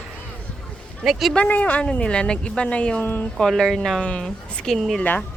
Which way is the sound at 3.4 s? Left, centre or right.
Centre.